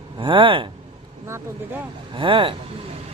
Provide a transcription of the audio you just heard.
হ্যাঁ। না তো দিদে। হ্যাঁ।